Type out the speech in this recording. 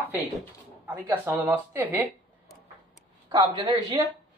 Feito a ligação da nossa TV, cabo de energia.